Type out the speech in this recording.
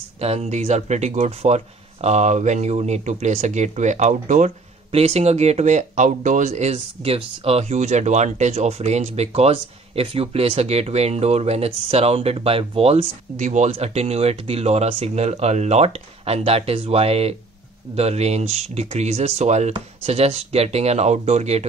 And these are pretty good for when you need to place a gateway outdoor. Placing a gateway outdoors gives a huge advantage of range, because if you place a gateway indoor when it's surrounded by walls, the walls attenuate the LoRa signal a lot, and that is why the range decreases. So I'll suggest getting an outdoor gateway.